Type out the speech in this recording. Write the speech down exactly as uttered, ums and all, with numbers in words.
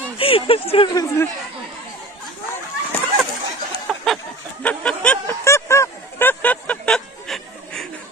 Çok özür.